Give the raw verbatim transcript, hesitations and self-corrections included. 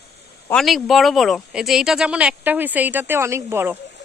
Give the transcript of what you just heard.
অনেক বড় বড়। এই যে এইটা যেমন একটা হয়েছে, এইটাতে অনেক বড়।